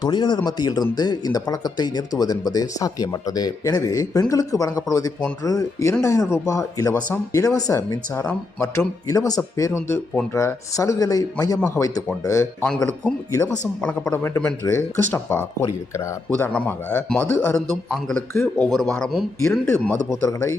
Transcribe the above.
தொழிலாளர் மத்தியிலிருந்து இந்த பழக்கத்தை நிறுத்துவது என்பது சாத்தியமற்றது. எனவே பெண்களுக்கு வழங்கப்படுவதை போன்று 2000 ரூபாய் இலவசம், இலவச மின்சாரம் மற்றும் இலவச பேருந்து போன்ற சலுகைகளை மையமாக வைத்துக் கொண்டு ஆண்களுக்கும் இலவசம் வழங்கப்பட வேண்டும் என்று கிருஷ்ணப்பா கூறியிருக்கிறார். உதாரணமாக மது அருந்தும் ஆண்களுக்கு ஒவ்வொரு வாரமும் 2 மது போத்தல்களை